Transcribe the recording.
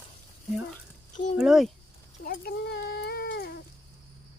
เดี๋ยว เอาเลย เดี๋ยวกันนะ